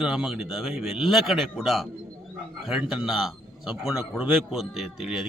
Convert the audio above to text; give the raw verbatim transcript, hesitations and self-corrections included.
ಗ್ರಾಮಗಳಿದ್ದಾವೆ, ಇವೆಲ್ಲ ಕಡೆ ಕೂಡ ಕರೆಂಟನ್ನು ಸಂಪೂರ್ಣ ಕೊಡಬೇಕು ಅಂತ ಹೇಳಿ.